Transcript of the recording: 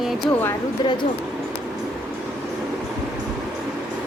જો આ રુદ્ર જો.